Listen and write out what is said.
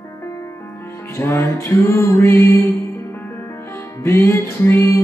Try to read between.